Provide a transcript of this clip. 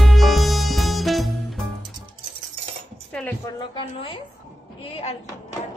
Se le coloca nuez y al final.